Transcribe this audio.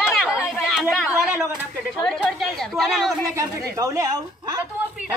तोरा लोगन हमके छोड़ छोड़ चल जा। तोरा लोगन के हमके सिखौले हौ। तो तू।